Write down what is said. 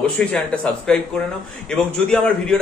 অবশ্যই চ্যানেলটা সাবস্ক্রাইব করে নাও এবং যদি আমার ভিডিওটা